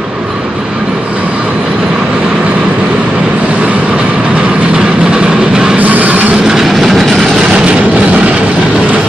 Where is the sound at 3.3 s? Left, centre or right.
Right.